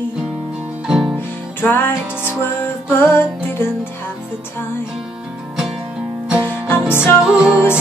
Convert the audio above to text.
Tried to swerve but didn't have the time. I'm so